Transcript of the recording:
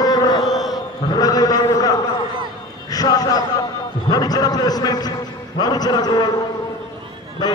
ᱨᱟᱜᱟᱭ ᱵᱟᱵᱩ का शानदार ᱟᱹᱰᱤ ᱪᱮᱦᱨᱟ ᱯᱞᱮᱥᱢᱮᱱᱴ, ᱟᱹᱰᱤ ᱪᱮᱦᱨᱟ ᱜᱳᱞ।